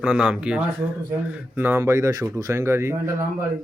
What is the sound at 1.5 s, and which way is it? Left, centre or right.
Speech, right.